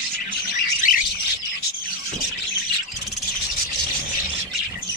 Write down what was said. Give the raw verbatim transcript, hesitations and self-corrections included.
(no speech)